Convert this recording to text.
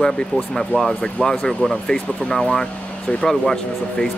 I'll be posting my vlogs. Like, vlogs are going on Facebook from now on. So you're probably watching this on Facebook.